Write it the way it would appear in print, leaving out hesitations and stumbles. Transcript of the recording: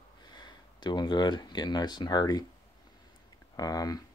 Doing good, getting nice and hardy.